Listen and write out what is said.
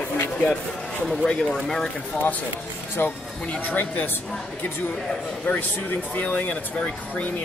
That you would get from a regular American faucet. So when you drink this, it gives you a very soothing feeling, and it's very creamy.